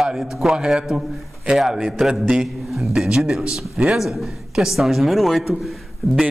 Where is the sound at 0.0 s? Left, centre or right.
Centre.